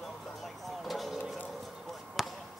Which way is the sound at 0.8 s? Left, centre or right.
Centre.